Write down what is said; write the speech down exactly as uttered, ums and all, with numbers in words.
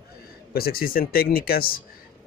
Pues existen técnicas.